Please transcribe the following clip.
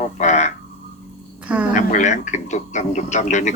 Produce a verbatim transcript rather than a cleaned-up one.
ปลา ค่ะ น้ำมือแรงขึ้นตุบตำตุบตำเดี๋ยวนี้